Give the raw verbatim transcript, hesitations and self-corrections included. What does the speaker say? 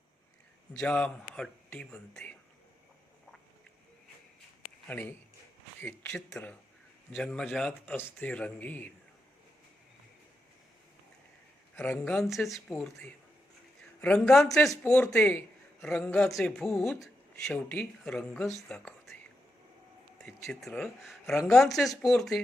जाम हट्टी बनते. आणि हे चित्र जन्मजात असते रंगीन. रंगांचेच पोर ते, रंगांचेच पोर ते, रंगाचे भूत शेवटी रंगच दाखवते. ते चित्र रंगांचेच पोर ते.